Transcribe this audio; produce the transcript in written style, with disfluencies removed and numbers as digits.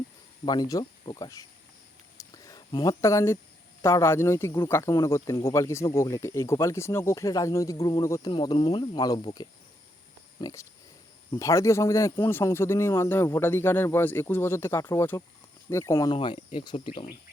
বাণিজ্য প্রকাশ। মহাত্মা গান্ধী তার রাজনৈতিক গুরু কাকে মনে করতেন? গোপালকৃষ্ণ গোখলেকে। এই গোপালকৃষ্ণ গোখলের রাজনৈতিক গুরু মনে করতেন মদনমোহন মালব্যকে। নেক্সট, ভারতীয় সংবিধানে কোন সংশোধনীর মাধ্যমে ভোটাধিকারের বয়স 21 বছর থেকে 18 বছর কমানো হয়? 61তম।